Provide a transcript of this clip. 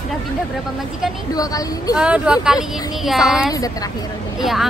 Udah pindah berapa majikan nih? Dua kali ini. Oh, dua kali ini, guys. Insya Allah ini udah terakhir udah. Iya.